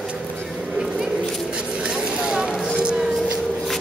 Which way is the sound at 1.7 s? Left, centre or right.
Right.